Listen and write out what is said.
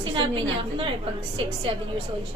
Sinabi niya, kunwari, pag 6, 7 years old siya,